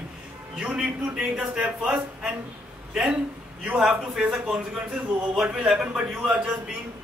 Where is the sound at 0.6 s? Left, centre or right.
Centre.